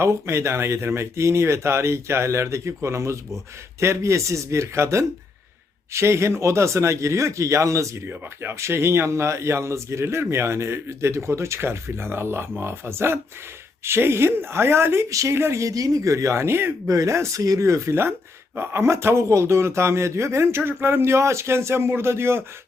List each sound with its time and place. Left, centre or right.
0.0 s speech: right
8.0 s speech: right
16.9 s speech: right